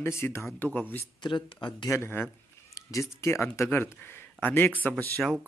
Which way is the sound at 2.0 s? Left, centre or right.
Left.